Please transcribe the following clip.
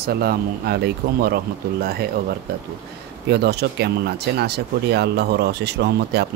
আসসালামু আলাইকুম ওয়া রাহমাতুল্লাহি ওয়া বারাকাতুহু। প্রিয় দর্শক, কেমন আছেন? আশা করি আল্লাহর অশেষ রহমতে।